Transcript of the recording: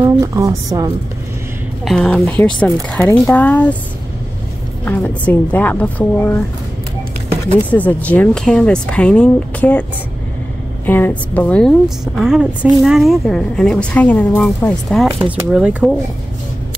Awesome. Here's some cutting dies. I haven't seen that before. This is a Gemcanvas painting kit, and it's balloons. I haven't seen that either, and it was hanging in the wrong place. That is really cool.